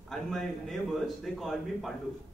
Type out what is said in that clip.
And my neighbors, they called me Pandu.